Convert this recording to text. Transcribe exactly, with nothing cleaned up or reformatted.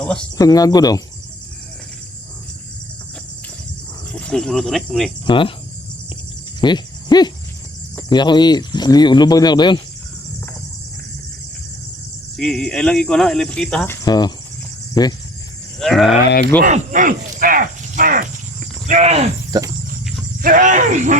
Ngago daw. Kung sunod ulit, ni. Ha? Eh, eh. Hindi ako i li- lubag na ako dayon. Sige, ay lang iko na, ilipakita ha. Oo. Eh. Ngago. Ta-